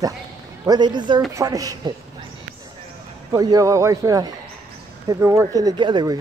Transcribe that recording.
Where they deserve punishment. But you know, my wife and I have been working together. We've